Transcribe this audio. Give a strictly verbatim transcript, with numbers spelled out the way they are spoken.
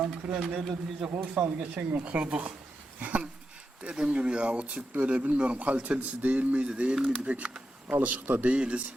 Küren nerede diyecek olursanız geçen gün kırdık. Dediğim gibi ya o tip böyle bilmiyorum kalitelisi değil miydi değil miydi, pek alışık da değiliz.